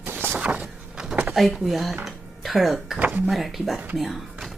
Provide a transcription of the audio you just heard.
ऐकूयात ठळक मराठी बातम्या.